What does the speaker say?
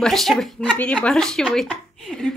Не перебарщивай.